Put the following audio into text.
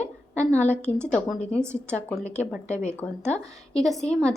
ನಾನು 4 ಇಂಚು ತೊಗೊಂಡಿದ್ದೀನಿ, ಸ್ಟಿಚ್ ಹಾಕ್ಕೊಡ್ಲಿಕ್ಕೆ ಬಟ್ಟೆ ಬೇಕು ಅಂತ. ಈಗ ಸೇಮ್ ಅದೇ.